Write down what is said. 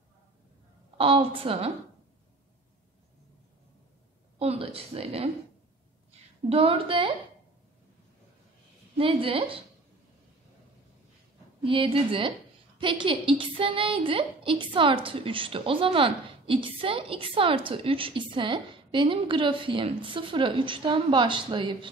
6. Onu da çizelim. 4'e nedir? 7'dir. Peki x'e neydi? X artı 3'tü. O zaman x'e x artı 3 ise benim grafiğim 0'a 3'ten başlayıp